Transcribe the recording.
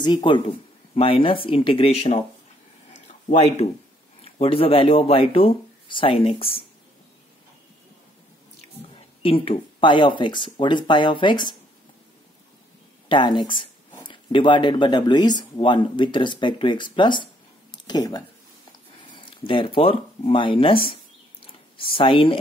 Is equal to minus integration of y2. What is the value of y2? Sin x into pi of x. What is pi of x? Tan x divided by w is 1 with respect to x plus k1. Therefore, minus sin.